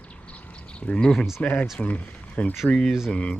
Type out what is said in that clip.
Removing snags from trees and